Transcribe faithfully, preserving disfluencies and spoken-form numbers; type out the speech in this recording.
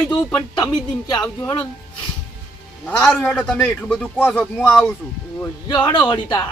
જોઉં પણ તમે જ એમ કે આવજો, હેડો ને. સારું હેડો, તમે એટલું બધું કહો છો તો હું આવું છું. લ્યો હેડો વળી તાર.